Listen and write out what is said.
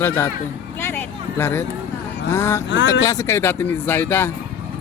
Dati. Claret. Claret? Ah, magkaklase kayo dati ni Zaida.